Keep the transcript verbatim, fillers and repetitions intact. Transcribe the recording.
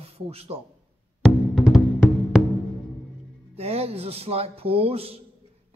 Full stop. There is a slight pause.